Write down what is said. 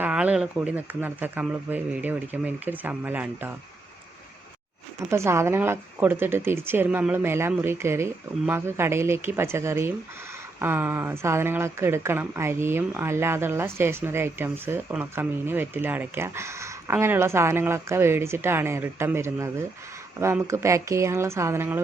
ആളുകൾ കൂടി നിൽക്കുന്നിടത്തൊക്കെ നമ്മൾ പോയി വീഡിയോ പിടിക്കുമ്പോൾ എനിക്കൊരു ചമ്മലാണ് കേട്ടോ. അപ്പോൾ സാധനങ്ങളൊക്കെ കൊടുത്തിട്ട് തിരിച്ച് വരുമ്പോൾ നമ്മൾ മേലാമുറി കയറി ഉമ്മാക്ക് കടയിലേക്ക് പച്ചക്കറിയും സാധനങ്ങളൊക്കെ എടുക്കണം. അരിയും അല്ലാതുള്ള സ്റ്റേഷനറി ഐറ്റംസ്, ഉണക്കമീൻ, വെറ്റില, അടയ്ക്ക, അങ്ങനെയുള്ള സാധനങ്ങളൊക്കെ മേടിച്ചിട്ടാണ് റിട്ടേൺ വരുന്നത്. അപ്പോൾ നമുക്ക് പാക്ക് ചെയ്യാനുള്ള സാധനങ്ങൾ.